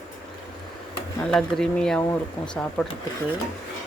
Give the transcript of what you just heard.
நல்லா கிரீமியாகவும் இருக்கும் சாப்பிட்றதுக்கு.